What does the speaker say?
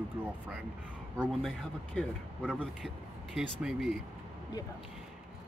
Girlfriend, or when they have a kid, whatever the case may be. Yeah.